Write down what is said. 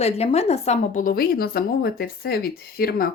Але для мене саме було вигідно замовити все від фірми.